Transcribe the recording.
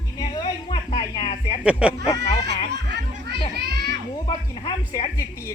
อีแม่เอ้ยงวดตายหยาแสนสิคมกับเขาหาง หมูบ่กินห้ามแสนสิตี